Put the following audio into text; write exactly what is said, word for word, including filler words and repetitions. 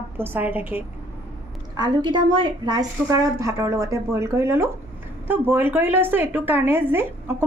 বচাই ৰাখে। আলুকেইটা মই ৰাইচ কুকাৰত ভাতৰ লগতে বইল কৰি ল'লোঁ। তো বইল কৰি লৈছোঁ এইটো কাৰণে যে।